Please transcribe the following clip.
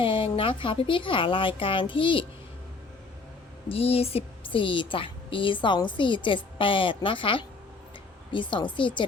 งนะคะพี่ๆค่ะรายการที่ 24จ้ะปี 2478 นะคะ ปี